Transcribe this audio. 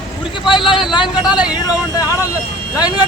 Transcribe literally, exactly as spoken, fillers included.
ఉరికిపోయి line line కట్టాలి. ఈడో ఉంటే ఆడ లైన్.